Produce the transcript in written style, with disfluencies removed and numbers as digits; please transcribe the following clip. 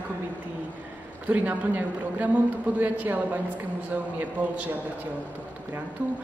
Akoby tí, ktorí naplňajú programom to podujatie, ale Banické múzeum bol žiadateľ tohto grantu.